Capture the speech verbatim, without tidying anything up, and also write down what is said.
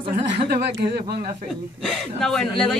Para que se ponga feliz. No, bueno, le doy.